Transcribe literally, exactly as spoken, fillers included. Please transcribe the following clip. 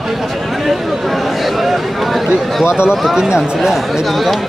গোয়াতলাতে কিনে আনছিলে এই দিনটা।